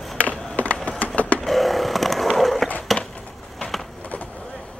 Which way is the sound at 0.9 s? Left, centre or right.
Left.